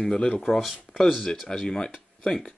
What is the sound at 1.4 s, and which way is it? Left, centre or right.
Speech, centre.